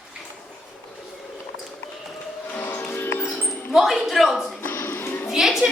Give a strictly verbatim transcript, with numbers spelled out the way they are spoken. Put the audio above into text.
Moi drodzy, wiecie,